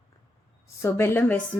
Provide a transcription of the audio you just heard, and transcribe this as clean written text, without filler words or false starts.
So బెల్లం వేస్తున్నాను.